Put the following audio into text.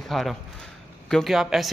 दिखा रहा हूँ, क्योंकि आप ऐसे।